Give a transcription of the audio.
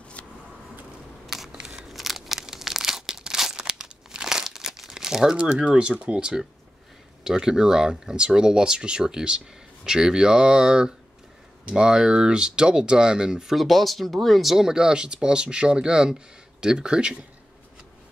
The hardware heroes are cool too. Don't get me wrong. And so are the lustrous rookies. JVR, Myers, double diamond for the Boston Bruins. Oh my gosh, it's Boston Sean again. David Krejci.